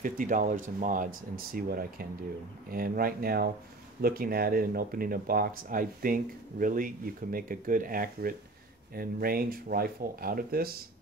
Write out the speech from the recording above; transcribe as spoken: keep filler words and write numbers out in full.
fifty dollars in mods and see what I can do. And right now, looking at it and opening a box, I think really you could make a good, accurate, and range rifle out of this.